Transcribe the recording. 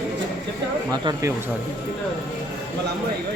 మాట్లాడితే ఒకసారి.